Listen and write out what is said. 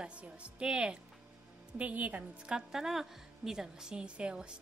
しをして、で、家が見つかったらビザの申請をし